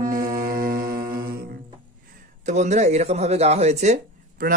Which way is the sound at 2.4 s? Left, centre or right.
Right.